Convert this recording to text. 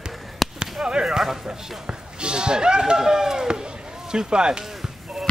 Oh, there you are. Fuck that shit. Get in his head. Get in his head. 2-5.